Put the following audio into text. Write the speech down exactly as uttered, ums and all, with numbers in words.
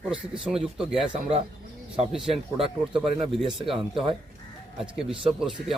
পরিস্থিতির সঙ্গে যুক্ত গ্যাস আমরা সাফিসিয়েন্ট প্রোডাক্ট করতে পারি না, বিদেশ থেকে আনতে হয়। আজকে বিশ্ব পরিস্থিতি।